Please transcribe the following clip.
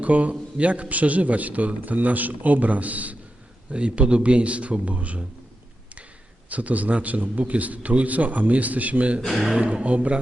Jak przeżywać ten nasz obraz i podobieństwo Boże? Co to znaczy? No, Bóg jest Trójcą, a my jesteśmy na Jego obraz.